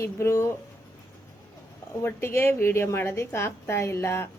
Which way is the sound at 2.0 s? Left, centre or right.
Left.